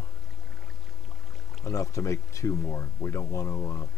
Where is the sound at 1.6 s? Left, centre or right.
Left.